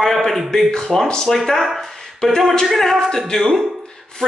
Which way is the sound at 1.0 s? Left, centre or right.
Left.